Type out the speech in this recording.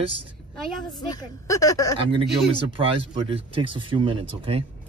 I have a sticker. I'm gonna give him a surprise, but it takes a few minutes, okay?